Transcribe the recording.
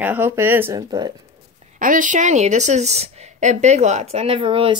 I hope it isn't, but I'm just showing you. This is at Big Lots. I never really